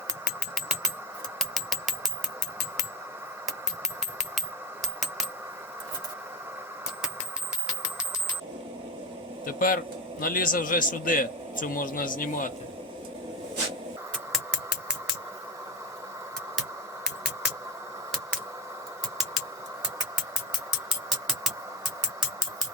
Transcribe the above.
Тепер налізе вже сюди, цю можна знімати.